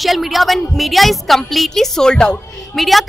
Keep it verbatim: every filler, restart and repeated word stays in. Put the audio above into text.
Media when media is completely sold out. Media.